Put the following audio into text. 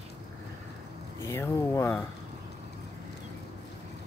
Ew.